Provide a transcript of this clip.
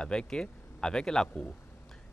avec la Cour.